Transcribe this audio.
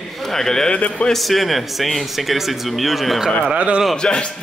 Ah, a galera deve conhecer, né? Sem querer ser desumilde, né? Caralho, não. Já.